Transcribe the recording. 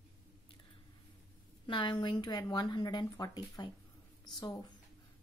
Now I am going to add 145. So